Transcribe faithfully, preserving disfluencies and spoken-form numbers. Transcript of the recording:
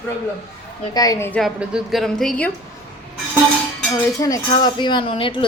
Problem. કાંઈ નહીં, જો આપણું દૂધ ગરમ થઈ ગયું. હવે છે ને ખાવા પીવાનું ને એટલું.